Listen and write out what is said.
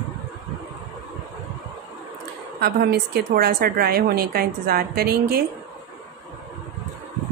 अब हम इसके थोड़ा सा ड्राई होने का इंतज़ार करेंगे।